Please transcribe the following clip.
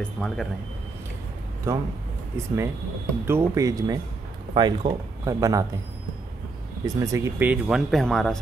इस्तेमाल कर रहे हैं। तो हम इसमें दो पेज में फ़ाइल को बनाते हैं, जिसमें से कि पेज 1 पे हमारा।